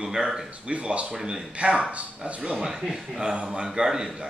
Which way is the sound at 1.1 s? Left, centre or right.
Centre.